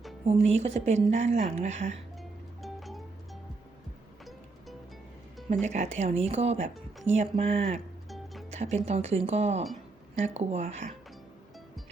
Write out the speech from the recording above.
มุมนี้ก็จะเป็นด้านหลังนะคะ บรรยากาศแถวนี้ก็แบบเงียบมาก ถ้าเป็นตอนคืนก็น่ากลัวค่ะ